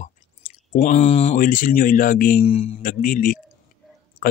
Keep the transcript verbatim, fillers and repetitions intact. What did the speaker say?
Kung ang oil seal nyo ay laging nagli-leak,